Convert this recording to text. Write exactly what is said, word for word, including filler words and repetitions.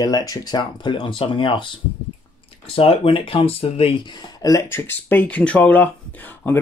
Electrics out and put it on something else. So when it comes to the electric speed controller, I'm